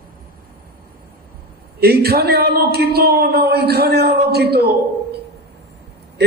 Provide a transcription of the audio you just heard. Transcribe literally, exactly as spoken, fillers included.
এইখানে আলোকিত না ওইখানে আলোকিত?